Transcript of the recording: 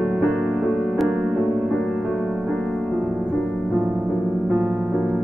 (no speech)